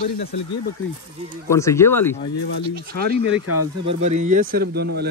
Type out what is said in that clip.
बड़ी नस्ल की है बकरी। कौन सी, ये वाली? हाँ ये वाली सारी मेरे ख्याल से बरबरी है, ये सिर्फ दोनों।